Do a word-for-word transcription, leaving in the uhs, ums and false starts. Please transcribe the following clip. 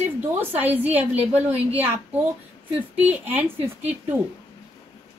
सिर्फ दो साइज ही अवेलेबल होंगे आपको, fifty and fifty to.